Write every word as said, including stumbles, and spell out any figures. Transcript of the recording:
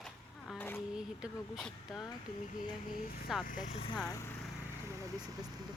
आणि इथं बघू शकता तुम्ही, हे आहे चाफ्याचं झाड, तुम्हाला दिसत असतील तर.